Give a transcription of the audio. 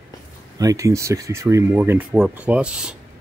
1963 Morgan 4 Plus.